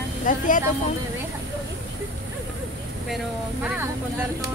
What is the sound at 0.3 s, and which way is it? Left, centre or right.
Speech, left.